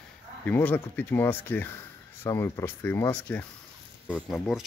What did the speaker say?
И можно купить маски, самые простые маски. Вот наборчик.